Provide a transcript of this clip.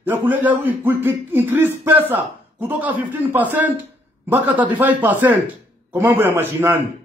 Ya increase pesa kutoka 15% mpaka 35% kwa mambo ya mashinani.